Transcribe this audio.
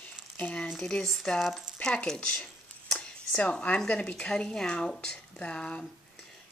And it is the package. So I'm going to be cutting out the